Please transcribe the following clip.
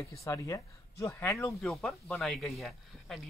की साड़ी है जो हैंडलूम के ऊपर बनाई गई है। एंड।